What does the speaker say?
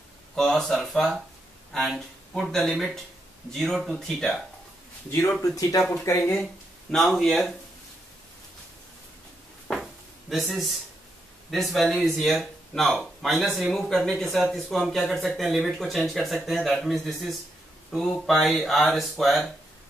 Cos alpha and put the limit 0 to theta. 0 to theta put करेंगे. Now here this value is here. Now minus remove करने के साथ इसको हम क्या कर सकते हैं, लिमिट को चेंज कर सकते हैं. That means this is 2 pi r square.